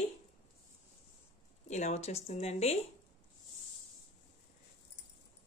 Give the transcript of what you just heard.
ఇలా వచ్చేస్తుందండి.